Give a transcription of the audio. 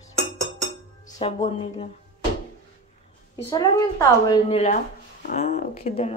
Sabon nila. Isa lang yung towel nila. Ah, okay, dalawa.